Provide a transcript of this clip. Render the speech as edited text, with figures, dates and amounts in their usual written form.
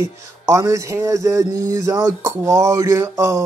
On his hands and knees, I'm crawling.